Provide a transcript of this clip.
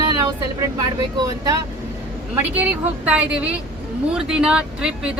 ನಾವು ಸೆಲೆಬ್ರೇಟ್ ಮಾಡಬೇಕು ಅಂತ ಮಡಿಕೇರಿಗೆ ಹೋಗ್ತಾ ಇದ್ದೀವಿ. 3 ದಿನ ಟ್ರಿಪ್ ಇದು.